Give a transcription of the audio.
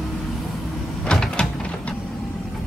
(no speech)